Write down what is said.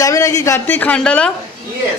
যাবি নাকি কার্তিক খান্ডালা?